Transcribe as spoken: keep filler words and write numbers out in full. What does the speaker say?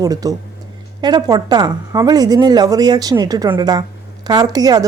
കൊടുത്തു. എടാ പൊട്ടാ, അവൾ ഇതിന് ലവ് റിയാക്ഷൻ ഇട്ടിട്ടുണ്ടെടാ. കാർത്തിക അത്.